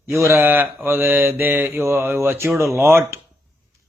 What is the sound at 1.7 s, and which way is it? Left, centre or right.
Speech, right.